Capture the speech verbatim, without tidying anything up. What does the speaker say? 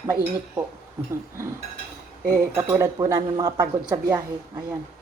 Mainit po. Eh, katulad po namin mga pagod sa biyahe. Ayan.